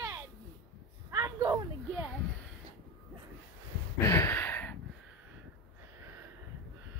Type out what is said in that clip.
I'm going again.